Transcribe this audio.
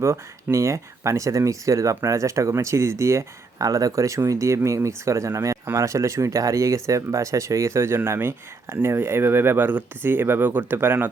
নিয়ে পানির সাথে মিক্স করে দেবো। আপনারা চেষ্টা করবেন সিরিজ দিয়ে আলাদা করে সুই দিয়ে মিক্স করার জন্য। আমার আসলে সুইটা হারিয়ে গেছে বা শেষ হয়ে গেছে, ওই জন্য আমি এইভাবে ব্যবহার করতেছি। এভাবেও করতে পারেন।